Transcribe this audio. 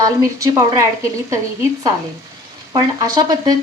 लाल मिरची powder add केली तरीही चालेल, पण अशा पद्धतीने.